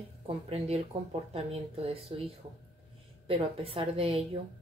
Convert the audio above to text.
Comprendió el comportamiento de su hijo, pero a pesar de ello,